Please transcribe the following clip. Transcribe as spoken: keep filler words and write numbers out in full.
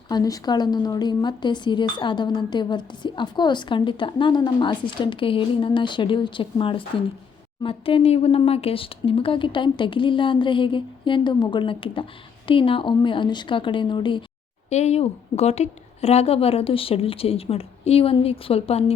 ಅನುಷ್ಕಾಳನ್ನು ನೋಡಿ ಮತ್ತೆ ಸೀರಿಯಸ್ ಆದವನಂತೆ ವರ್ತಿಸಿ, ಅಫ್ಕೋರ್ಸ್, ಖಂಡಿತ. ನಾನು ನಮ್ಮ ಅಸಿಸ್ಟೆಂಟ್ಗೆ ಹೇಳಿ ನನ್ನ ಶೆಡ್ಯೂಲ್ ಚೆಕ್ ಮಾಡಿಸ್ತೀನಿ. ಮತ್ತೆ ನೀವು ನಮ್ಮ ಗೆಸ್ಟ್, ನಿಮಗಾಗಿ ಟೈಮ್ ತೆಗಿಲಿಲ್ಲ ಅಂದರೆ ಹೇಗೆ ಎಂದು ಮುಗುಳ್ನಕ್ಕಿದ್ದ. ಟೀನಾ ಒಮ್ಮೆ ಅನುಷ್ಕಾ ಕಡೆ ನೋಡಿ, ಏ you got it? Raghav ಬರೋದು ಶೆಡ್ಯೂಲ್ ಚೇಂಜ್ ಮಾಡು. ಈ ಒನ್ ವೀಕ್ ಸ್ವಲ್ಪ.